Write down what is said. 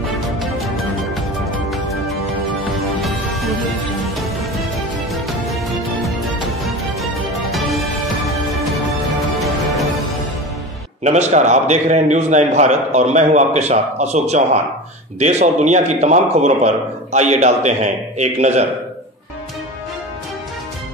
नमस्कार, आप देख रहे हैं न्यूज़ 9 भारत और मैं हूं आपके साथ अशोक चौहान। देश और दुनिया की तमाम खबरों पर आइए डालते हैं एक नजर।